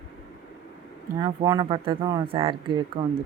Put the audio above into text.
ஆனால் ஃபோனை பார்த்ததும் சாருக்கு வெக்கம் வந்து.